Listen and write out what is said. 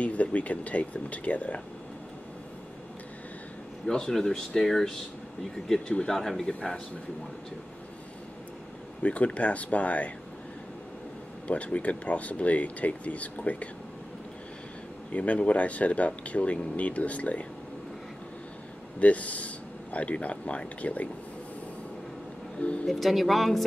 That we can take them together. You also know there's stairs that you could get to without having to get past them if you wanted to. We could pass by, but we could possibly take these quick. You remember what I said about killing needlessly? This I do not mind killing. They've done you wrong,